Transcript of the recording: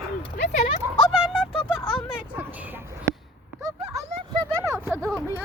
Mesela o benden topu almaya çalışacak. Topu alırsa ben ortada oluyorum.